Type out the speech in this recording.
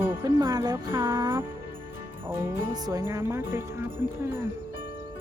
ขึ้นมาแล้วครับ โอ้สวยงามมากเลยครับเพื่อนๆ